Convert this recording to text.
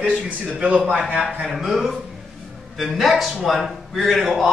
This, you can see the bill of my hat kind of move. The next one, we're going to go all